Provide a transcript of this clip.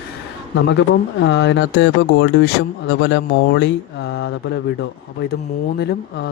നമുക്കിപ്പം അതിനകത്ത് ഇപ്പോൾ ഗോൾഡ് ഫിഷും അതേപോലെ മോളി, അതേപോലെ വിഡോ, അപ്പോൾ ഇത് മൂന്നിലും.